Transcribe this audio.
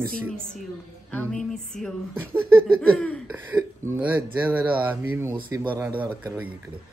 Miss you. Miss you. നിങ്ങൾ ഏതായാലും ആമിയും മൂസിയും പറഞ്ഞാണ്ട് നടക്കാൻ തുടങ്ങിക്കണ്.